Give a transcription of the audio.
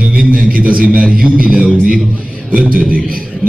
Mindenkit az immár jubileumi ötödik.